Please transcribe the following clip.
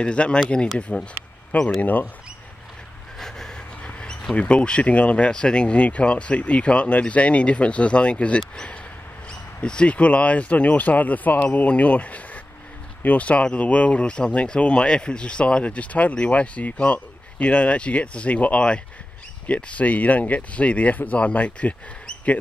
Does that make any difference? Probably not. Probably bullshitting on about settings and you can't see, you can't notice any difference or something because it's equalised on your side of the firewall and your side of the world or something. So all my efforts aside are just totally wasted. You don't actually get to see what I get to see. You don't get to see the efforts I make to get